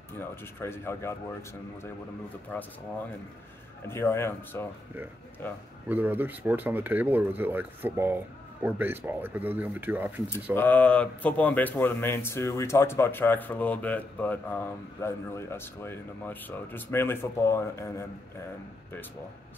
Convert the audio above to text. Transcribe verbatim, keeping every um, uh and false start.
You know, just crazy how God works and was able to move the process along, and, and here I am. So, Yeah. yeah. Were there other sports on the table, or was it like football or baseball? Like, were those the only two options you saw? Uh, football and baseball were the main two. We talked about track for a little bit, but um, that didn't really escalate into much. So just mainly football and, and, and, and baseball.